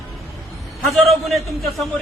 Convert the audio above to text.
हजारो गुन्हे तुमच्या समोर.